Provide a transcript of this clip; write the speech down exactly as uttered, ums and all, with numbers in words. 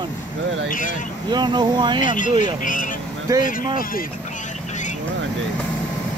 Good, how you been? You don't know who I am, do you? Dave Murphy. What's going on, Dave?